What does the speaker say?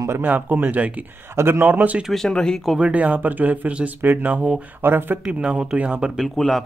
में आपको मिल जाएगी। अगर नॉर्मल सिचुएशन रही, कोविड यहाँ पर जो है फिर से स्प्रेड ना हो और इफेक्टिव ना हो, तो यहाँ पर बिल्कुल आप।